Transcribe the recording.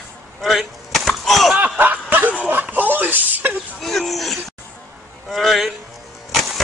All right. Oh! Holy shit! All right.